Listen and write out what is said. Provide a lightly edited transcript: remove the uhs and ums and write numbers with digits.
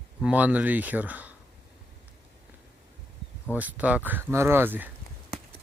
Манліхер. Ось так наразі.